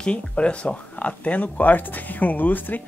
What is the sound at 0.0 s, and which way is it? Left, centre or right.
Speech, left.